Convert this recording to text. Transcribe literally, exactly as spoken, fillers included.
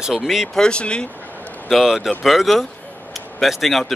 So me personally, the, the burger, best thing out the